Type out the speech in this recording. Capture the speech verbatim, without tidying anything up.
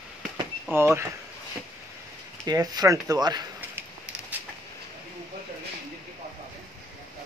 और ये है फ्रंट द्वार।